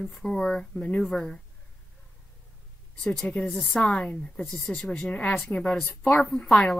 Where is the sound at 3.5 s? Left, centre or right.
Centre.